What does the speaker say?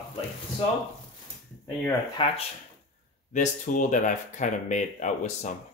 Like so. Then you're gonna attach this tool that I've kind of made out with some